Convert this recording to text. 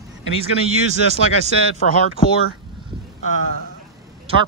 And he's going to use this, like I said, for hardcore tarp.